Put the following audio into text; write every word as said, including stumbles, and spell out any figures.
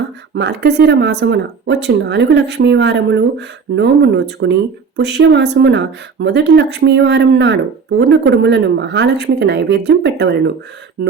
మార్గశిర మాసమున వచ్చు నాలుగు లక్ష్మీవారములు నోము నోచుకుని పుష్యమాసమున మొదటి లక్ష్మీవారం నాడు పూర్ణ కుడుములను మహాలక్ష్మికి నైవేద్యం పెట్టవలెను.